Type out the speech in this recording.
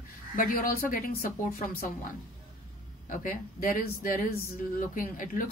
But you're also getting support from someone. Okay, there is looking, it looks